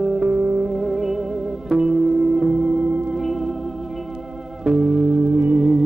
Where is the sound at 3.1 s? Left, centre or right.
Centre.